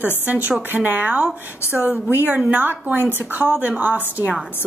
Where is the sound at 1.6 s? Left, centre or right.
Left.